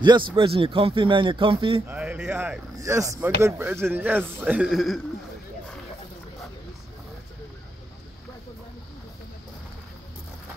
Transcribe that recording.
Yes, brethren, you're comfy, man, you're comfy. Yes, my good brethren, yes.